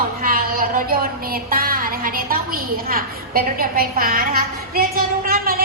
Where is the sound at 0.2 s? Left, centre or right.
Right.